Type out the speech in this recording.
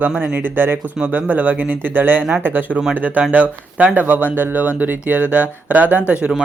ಗಮನ ನೀಡಿದ್ದಾರೆ. ಕುಸುಮ ಬೆಂಬಲವಾಗಿ ನಿಂತಿದ್ದಾಳೆ. ನಾಟಕ ಶುರು ಮಾಡಿದ ತಾಂಡವ್. ತಾಂಡವ ಒಂದಲ್ಲ ಒಂದು ರೀತಿಯಾದ ರಾಧಾಂತ ಶುರು.